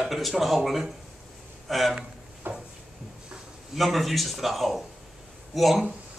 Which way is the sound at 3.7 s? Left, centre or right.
Centre.